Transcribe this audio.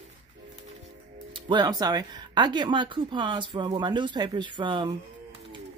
Well, I'm sorry. I get my coupons from, well, my newspapers from.